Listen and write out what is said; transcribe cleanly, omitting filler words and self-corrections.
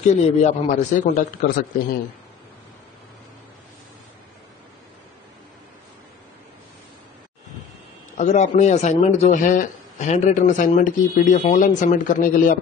के लिए भी आप हमारे से कॉन्टैक्ट कर सकते हैं। अगर आपने असाइनमेंट जो है hand written assignment की PDF online submit करने के लिए।